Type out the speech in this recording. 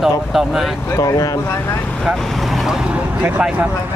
ต่องาน ต่องาน ครับ เคยไปครับ